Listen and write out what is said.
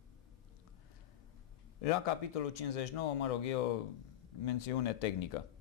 La capitolul 59, mă rog, e o mențiune tehnică.